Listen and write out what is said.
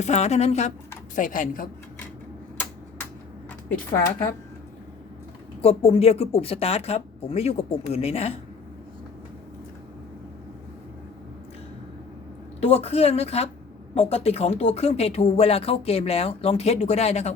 ฝาเท่านั้นครับ ใส่แผ่นครับ ปิดฝาครับ กดปุ่มเดียวคือปุ่มสตาร์ทครับ ผมไม่ยุ่งกับปุ่มอื่นเลยนะ ตัวเครื่องนะครับ ปกติของตัวเครื่อง Play 2 เวลาเข้าเกมแล้ว ลอง test ดูก็ได้นะครับ